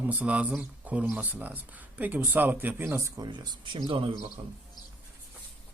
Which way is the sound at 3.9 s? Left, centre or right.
Right.